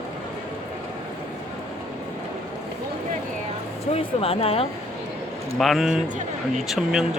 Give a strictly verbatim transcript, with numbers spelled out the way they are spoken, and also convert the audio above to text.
조회수 많아요? 만 한 이천 명.